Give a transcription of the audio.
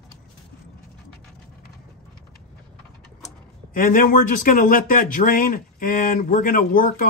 And then we're just gonna let that drain, and we're gonna work